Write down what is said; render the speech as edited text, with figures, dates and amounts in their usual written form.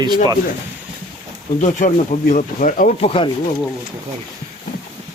Шпак. До чорна побігла по харі. А от по харі, во, по харі.